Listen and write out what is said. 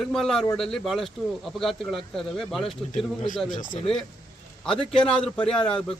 ತಿರುಮಲ ರೋಡಲ್ಲಿ ಭಾಳಷ್ಟು ಅಪಘಾತಗಳಾಗ್ತಾ ಇದ್ದಾವೆ, ಭಾಳಷ್ಟು ತಿರುವುಗಳಿದ್ದಾವೆ ಅಂತೇಳಿ ಅದಕ್ಕೇನಾದರೂ ಪರಿಹಾರ ಆಗಬೇಕು.